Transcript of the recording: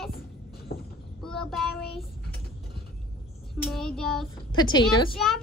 Blueberries, tomatoes, potatoes.